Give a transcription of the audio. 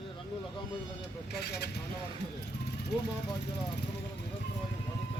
ರಂಗು ಲಗಾಮುವಿಲ್ಲದೆ ಭ್ರಷ್ಟಾಚಾರ ತಾಂಡವಾಡುತ್ತದೆ. ಭೂಮಹಾಭಾಗ್ಯಗಳ ಅಕ್ರಮಗಳು ನಿರಂತರವಾಗಿ ಸಾಗುತ್ತವೆ.